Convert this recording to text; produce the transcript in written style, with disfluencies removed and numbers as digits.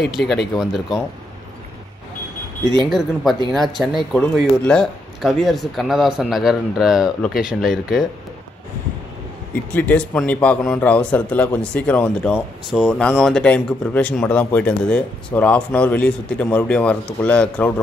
இட்லி கடைக்கு வந்திருக்கோம். இது எங்கே இருக்குதுன்னு பார்த்தீங்கன்னா சென்னை கொடுங்கையூரில் கவியரசு கண்ணதாசன் நகர்ன்ற லொக்கேஷனில் இருக்குது. இட்லி டேஸ்ட் பண்ணி பார்க்கணுன்ற அவசரத்தில் கொஞ்சம் சீக்கிரம் வந்துட்டோம். ஸோ நாங்கள் வந்த டைமுக்கு ப்ரிப்ரேஷன் மட்டும் தான் போயிட்டு இருந்தது. ஸோ ஒரு half an hour வெளியே சுற்றிட்டு மறுபடியும் வரத்துக்குள்ளே க்ரௌட்.